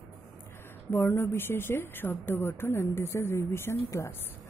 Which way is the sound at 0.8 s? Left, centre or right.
Left.